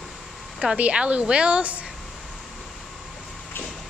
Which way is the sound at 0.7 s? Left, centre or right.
Right.